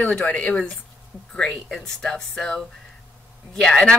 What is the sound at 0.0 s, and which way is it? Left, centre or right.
Speech, left.